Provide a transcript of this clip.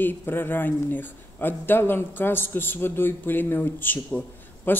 Про раненых. Отдал он каску с водой пулеметчику.